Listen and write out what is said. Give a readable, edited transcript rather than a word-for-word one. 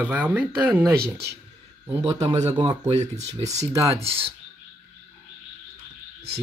Vai aumentando, né, gente? Vamos botar mais alguma coisa aqui, deixa eu ver. Cidades.